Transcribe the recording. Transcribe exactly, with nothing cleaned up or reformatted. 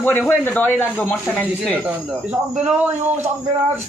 बोलेको नि त डरै लाग्दो मस्ता मान्छे जस्तै। सक्दैन यो सक्दैन।